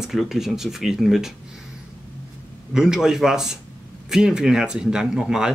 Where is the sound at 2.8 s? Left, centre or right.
Centre.